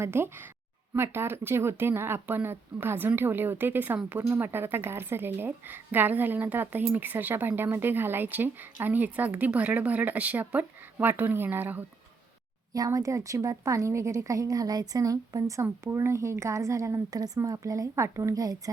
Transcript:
मध्ये मटार जे होते ना, आपण भाजून ठेवले होते, ते संपूर्ण मटार आता गार झालेले आहेत. गार झाल्यानंतर आता हे मिक्सरच्या भांड्यामध्ये घालायचे आणि ह्याचं अगदी भरड भरड अशी आपण वाटून घेणार आहोत. यामध्ये अजिबात पाणी वगैरे काही घालायचं नाही, पण संपूर्ण हे गार झाल्यानंतरच मग आपल्याला हे वाटून घ्यायचं.